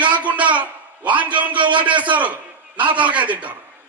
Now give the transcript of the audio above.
కాకుండా వానికో ఓటేస్తారు, నా తలకాయ తింటారు.